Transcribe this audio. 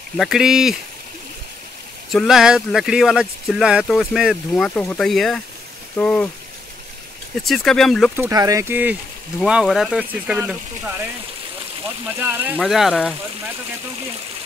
लकड़ी चूल्हा है, लकड़ी वाला चूल्हा है, तो इसमें धुआं तो होता ही है। तो इस चीज़ का भी हम लुत्फ़ उठा रहे हैं कि धुआं हो रहा है, तो इस चीज़ का भी लुत्फ़ उठा रहे हैं और बहुत मज़ा आ रहा है, मज़ा आ रहा है। और मैं तो कहता हूँ कि।